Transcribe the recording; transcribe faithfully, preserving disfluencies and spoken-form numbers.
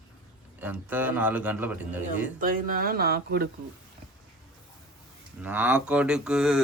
ఎంత, నాలుగు గంటలు పట్టింది అడిగి. ఎంతైనా నా కొడుకు. నా కొడుకు.